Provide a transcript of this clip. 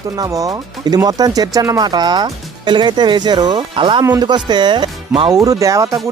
ఉన్నాము. ఇది మొత్తం చర్చ్ అన్నమాట. వెలుగైతే వేశారు. అలా ముందుకొస్తే మా ఊరు దేవత గుడి.